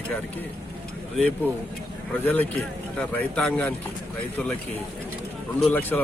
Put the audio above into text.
గారికి రేపు ప్రజలకి అంటే రైతాంగానికి, రైతులకి 2 లక్షల.